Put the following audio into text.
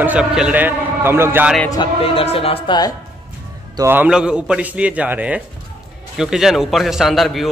सब खेल रहे हैं। तो हम लोग जा रहे हैं छत पे, इधर से रास्ता है। तो हम लोग ऊपर इसलिए जा रहे हैं क्योंकि जो है ना ऊपर से शानदार व्यू।